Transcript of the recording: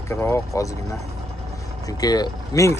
Sekinroq ozgina. Chunki 1000.